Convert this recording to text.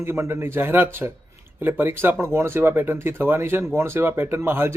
મંડળની જાહેરાત છે, એટલે પરીક્ષા પણ ગૌણ સેવા પેટર્નથી થવાની છે અને ગૌણ સેવા પેટર્નમાં હાલ.